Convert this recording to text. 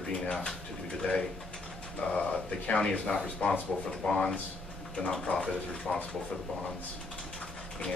Being asked to do today. The county is not responsible for the bonds. The nonprofit is responsible for the bonds.